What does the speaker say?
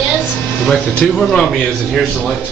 Is. Go back to 2 where mommy is, and here's the light.